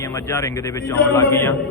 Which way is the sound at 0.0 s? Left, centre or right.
Centre.